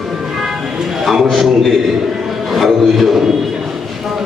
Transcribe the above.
আমার সঙ্গে আরো দুইজন।